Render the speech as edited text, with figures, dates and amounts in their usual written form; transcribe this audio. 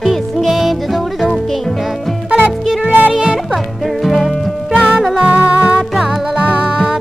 Kissing game's as old as old King Tut. Let's get ready and pucker up. Tra-la-la, tra-la-la.